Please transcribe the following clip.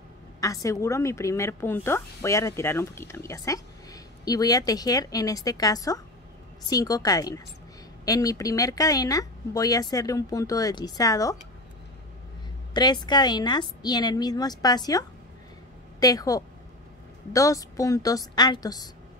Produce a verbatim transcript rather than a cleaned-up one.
Aseguro mi primer punto, voy a retirarlo un poquito, amigas, ¿eh? Y voy a tejer en este caso cinco cadenas. En mi primer cadena voy a hacerle un punto deslizado, tres cadenas y en el mismo espacio tejo dos puntos altos.